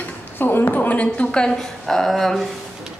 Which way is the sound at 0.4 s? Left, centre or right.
Left.